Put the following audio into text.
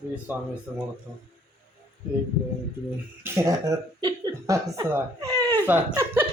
Shri Swami Samarth. 1, 2, 3, 4, 5, 6, 7.